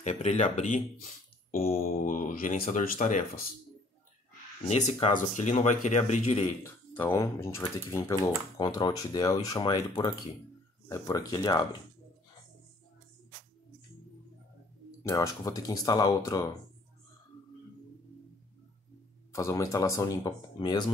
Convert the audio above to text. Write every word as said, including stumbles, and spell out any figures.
É para ele abrir o gerenciador de tarefas. Nesse caso aqui ele não vai querer abrir direito. Então a gente vai ter que vir pelo control Alt Del e chamar ele por aqui. Aí por aqui ele abre. Eu acho que eu vou ter que instalar outro, fazer uma instalação limpa mesmo.